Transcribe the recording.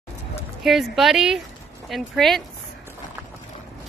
Here's Buddy and Prince.